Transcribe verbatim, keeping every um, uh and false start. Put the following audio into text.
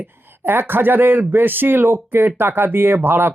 এক হাজারের বেশি লোককে টাকা দিয়ে ভাড়া।